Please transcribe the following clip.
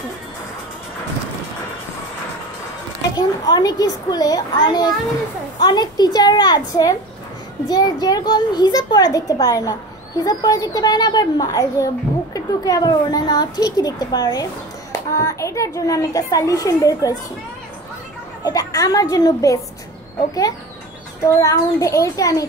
দেখেন অনেক স্কুলে অনেক অনেক টিচাররা আছে যে যেরকম হিজাব পরা দেখতে পারে না, হিজাব পরা দেখতে পারে না, আবার বুকে টুকে আবার ওড়না না ঠিকই দেখতে পারে। এটার জন্য আমি একটা সলিউশন বের করেছি, এটা আমার জন্য বেস্ট। ওকে, তো রাউন্ড 8-এ আমি।